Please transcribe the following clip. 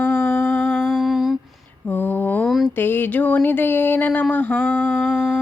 ఓం తేజోనిధయే నమః.